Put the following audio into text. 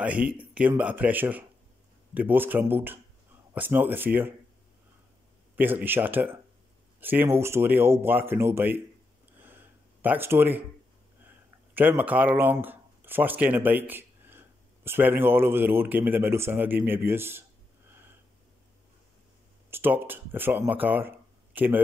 Of heat, gave him a bit of pressure. They both crumbled. I smelt the fear. Basically shut it. Same old story, all bark and no bite. Backstory. Driving my car along, first guy on a bike, swerving all over the road, gave me the middle finger, gave me abuse. Stopped in front of my car, came out.